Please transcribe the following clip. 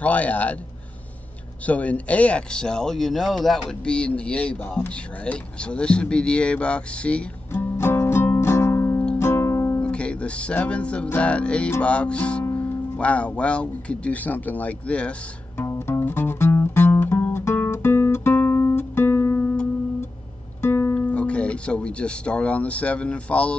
Triad. So in AXL, you know that would be in the A box, right? So this would be the A box C. Okay, the seventh of that A box. Wow, well, we could do something like this. Okay, so we just start on the 7 and follow